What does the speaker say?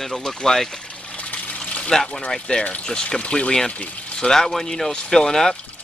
It'll look like that one right there, just completely empty. So that one, you know, is filling up.